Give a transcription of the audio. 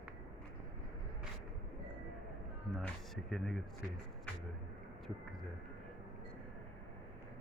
Nar çiçeklerini göstereyim size böyle. Çok güzel.